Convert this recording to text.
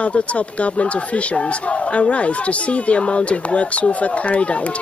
Other top government officials arrived to see the amount of work so far carried out.